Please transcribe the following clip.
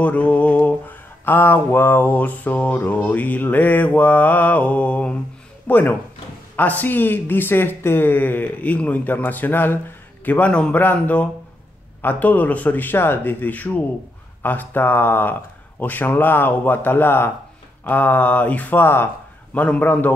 Oro, agua, osoro y legua. Bueno, así dice este himno internacional que va nombrando a todos los orishá, desde Yu hasta Oshanlá, Obatalá, a Ifá, va nombrando a